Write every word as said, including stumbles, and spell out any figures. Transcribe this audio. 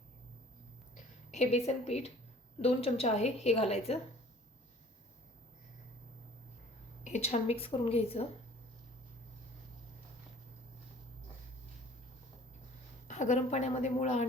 हे बेसन पीठ दोन चमचा आहे, हे घालायचं. हे छान मिक्स करून घ्यायचं. हा गरम पाण्यामध्ये मुळा आणि